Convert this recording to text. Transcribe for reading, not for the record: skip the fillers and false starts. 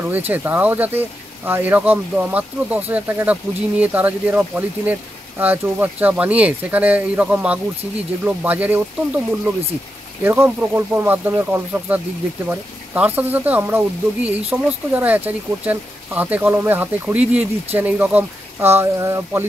রয়েছে তারাও যাতে এরকম মাত্র 10,000 টাকা একটা পুঁজি নিয়ে তারা যদি এরকম পলিথিনের চৌবাচ্চা বানিয়ে সেখানে এইরকম মাগুর শিঙি যেগুলো বাজারে অত্যন্ত মূল্য বেশি, এরকম প্রকল্পের মাধ্যমে কর্মসংস্থার দিক দেখতে পারে। তার সাথে সাথে আমরা উদ্যোগী এই সমস্ত যারা হ্যাচারি করছেন, হাতে কলমে হাতে খড়ি দিয়ে দিচ্ছেন এই রকম।